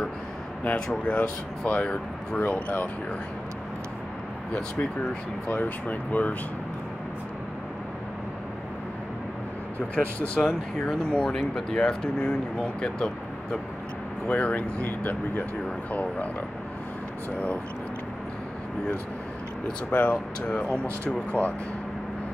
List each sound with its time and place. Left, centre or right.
0.7 s speech: centre
5.5 s speech: left
9.8 s speech: left
11.3 s speech: centre
11.8 s speech: centre
14.2 s speech: left
19.9 s speech: left
20.5 s speech: left